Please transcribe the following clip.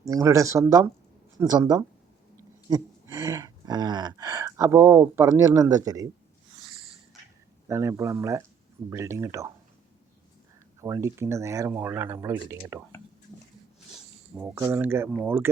നിങ്ങളുടെ സ്വന്തം സ്വന്തം. അപ്പോൾ പറഞ്ഞു തരുന്നത് എന്താ വെച്ചാൽ, ഇതാണ് ഇപ്പോൾ നമ്മളെ ബിൽഡിങ് കേട്ടോ. വണ്ടിക്കിന്റെ നേരെ മുകളിലാണ് നമ്മളെ ബിൽഡിങ് കേട്ടോ. മോക്കതെല്ലാം മോൾക്ക്.